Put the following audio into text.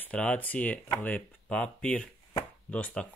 Ilustracije, lep papir, dosta.